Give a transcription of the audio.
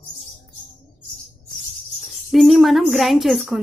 దీన్ని మనం గ్రైండ్ చేసుకుందాం.